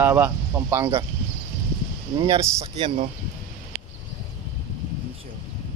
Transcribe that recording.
Pampanga. Yung nangyari sa sasakyan, no? Yun siya.